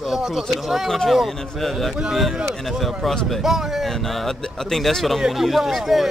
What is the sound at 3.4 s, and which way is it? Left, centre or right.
Speech, centre.